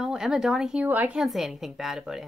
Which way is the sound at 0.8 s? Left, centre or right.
Right.